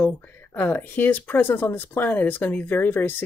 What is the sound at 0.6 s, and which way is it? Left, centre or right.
Speech, left.